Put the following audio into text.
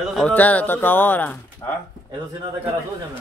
A usted le toca ahora. ¿Ah? Eso sí no es de cara sucia, man.